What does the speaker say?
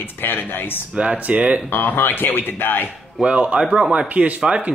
It's paradise. That's it? Uh-huh, I can't wait to die. Well, I brought my PS5